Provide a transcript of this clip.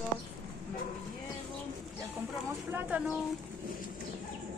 Me lo llevo. Ya compramos plátano.